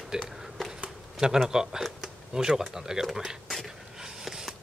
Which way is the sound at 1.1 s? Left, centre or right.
Centre.